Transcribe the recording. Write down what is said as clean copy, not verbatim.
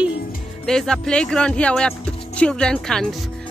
There's a playground here where children can